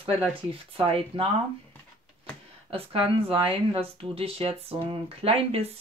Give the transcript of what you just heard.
Relativ zeitnah. Es kann sein, dass du dich jetzt so ein klein bisschen